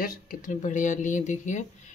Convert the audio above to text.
कितनी बढ़िया लिए देखिए।